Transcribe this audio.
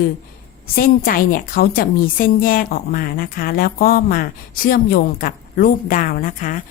เส้นใจเนี่ยเขาจะมีเส้นแยกออกมานะคะ แล้วก็มาเชื่อมโยงกับรูปดาวนะคะ